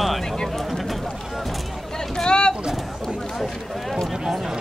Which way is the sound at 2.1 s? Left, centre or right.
Left.